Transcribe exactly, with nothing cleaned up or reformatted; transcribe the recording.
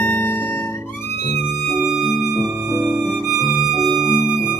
(no speech)